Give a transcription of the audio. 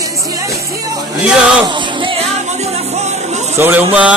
Yo te amo de una forma sobrehumana.